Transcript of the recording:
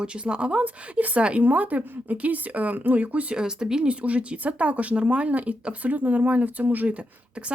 Числа аванс, і все, і мати ну, якусь стабільність у житті. Це також нормально і абсолютно нормально в цьому жити. Так.